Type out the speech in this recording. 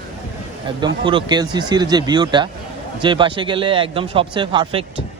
একদম পুরো কেএলসিসির যে ভিউটা, যে পাশে গেলে একদম সবচেয়ে পারফেক্ট।